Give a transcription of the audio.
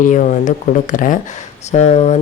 Video வந்து கொடுக்குறேன். So.